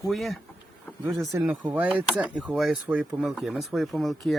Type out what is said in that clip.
Дуже сильно ховається і ховає свої помилки. Ми свої помилки.